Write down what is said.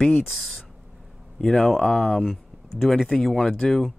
beats, you know, do anything you want to do.